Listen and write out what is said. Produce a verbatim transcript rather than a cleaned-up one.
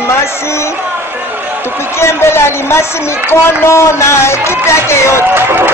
Alimasi, tupikie mbele Alimasi mikono na équipe yake yote.